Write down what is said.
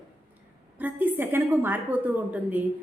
ప్రతి సెకండ్కు మారిపోతూ ఉంటుంది.